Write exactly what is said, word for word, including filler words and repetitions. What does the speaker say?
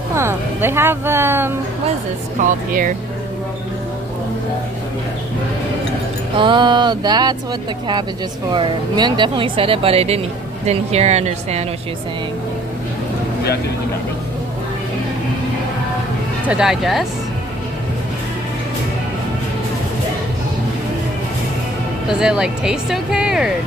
Huh. They have, um, what is this called here? Oh, that's what the cabbage is for. Myung definitely said it, but I didn't didn't hear or understand what she was saying. You have to eat the cabbage. To digest? Does it like taste okay or?